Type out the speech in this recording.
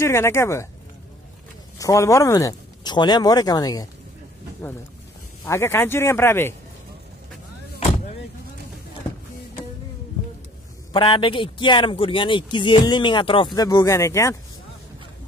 Yurgan aka bu. Chiholi bormi buni? Chiholi ham bor ekan mana aka. Mana. Aka qancha yurgan probeg? Probegi 2,5 ko'rgan, 250 ming atrofida bo'lgan ekan.